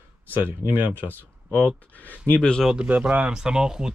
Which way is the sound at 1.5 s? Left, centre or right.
Left.